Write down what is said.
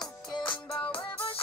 About where.